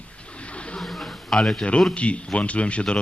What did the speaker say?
Ale te rurki, włączyłem się do